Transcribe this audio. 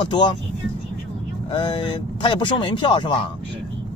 多，他也不收门票是吧？对。